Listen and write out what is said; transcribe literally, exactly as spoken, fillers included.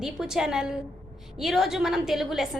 Deepu channel. ఈరోజు మనం Telugu lesson.